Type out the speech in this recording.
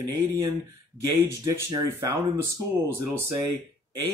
Canadian gauge dictionary found in the schools, it'll say A.